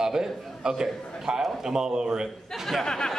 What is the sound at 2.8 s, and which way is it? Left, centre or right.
Chatter, left.